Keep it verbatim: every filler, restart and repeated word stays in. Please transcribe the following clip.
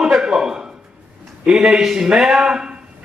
Ούτε κόμμα. Είναι η σημαία.